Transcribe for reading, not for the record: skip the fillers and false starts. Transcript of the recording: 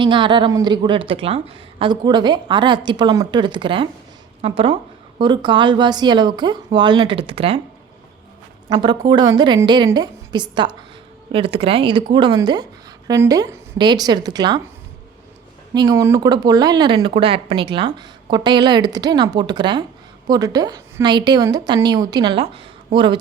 நீங்கள் அரை அரை முந்திரி கூட எடுத்துக்கலாம். அது கூடவே அரை அத்திப்பழம் மட்டும் எடுத்துக்கிறேன். அப்புறம் ஒரு கால்வாசி அளவுக்கு வால்நட் எடுத்துக்கிறேன். அப்புறம் கூட வந்து ரெண்டே ரெண்டு பிஸ்தா எடுத்துக்கிறேன். இது கூட வந்து 2 டேட்ஸ் எடுத்துக்கலாம். நீங்கள் ஒன்று கூட போடலாம், இல்லை 2 கூட ஆட் பண்ணிக்கலாம். கொட்டையெல்லாம் எடுத்துகிட்டு நான் போட்டுக்கிறேன். போட்டுட்டு நைட்டே வந்து தண்ணியை ஊற்றி நல்லா ஊற வச்சு.